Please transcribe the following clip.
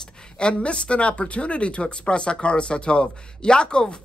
And missed an opportunity to express Hakaras Hatov. Yaakov